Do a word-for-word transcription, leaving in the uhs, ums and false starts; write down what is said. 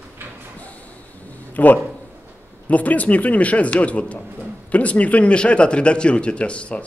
Вот. Но, в принципе, никто не мешает сделать вот так. Да. В принципе, никто не мешает отредактировать эти ассоциации.